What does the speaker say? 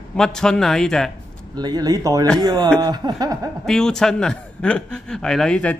乜春啊？呢隻你代理啊嘛。雕春啊，係啦，呢隻。